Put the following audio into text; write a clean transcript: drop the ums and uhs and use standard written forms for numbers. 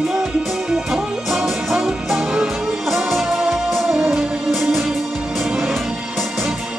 Love you, baby. Oh, oh, oh, oh, oh.